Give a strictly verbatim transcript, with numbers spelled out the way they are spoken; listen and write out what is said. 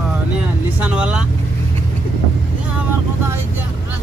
ନିଶାନ ବାଲା। ଆବାର କଥା।